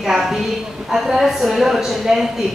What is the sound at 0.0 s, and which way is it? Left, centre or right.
A woman's voice, centre.